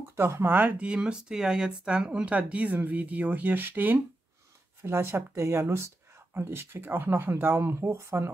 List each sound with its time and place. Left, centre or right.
0.1 s speech: right